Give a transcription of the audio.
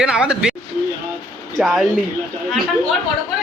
আমাদের চার্লি। বড় করে।